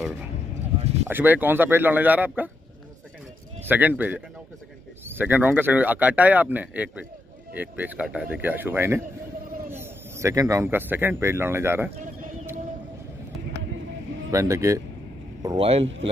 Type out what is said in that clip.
और आशु भाई कौन सा पेज लड़ने जा रहा है आपका? Second page, second round का सेकंड काटा है आपने? एक पेज काटा है। देखिए आशु भाई ने सेकंड राउंड का सेकंड पेज लड़ने जा रहा है। पेन देखिए रॉयल।